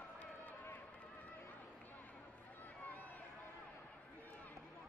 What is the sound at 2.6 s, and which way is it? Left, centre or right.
Run, left.